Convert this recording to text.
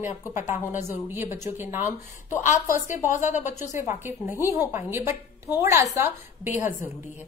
में आपको पता होना जरूरी है बच्चों के नाम। तो आप फर्स्ट डे बहुत ज्यादा बच्चों से वाकिफ नहीं हो पाएंगे, बट थोड़ा सा बेहद जरूरी है।